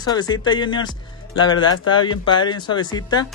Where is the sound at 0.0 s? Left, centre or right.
Centre.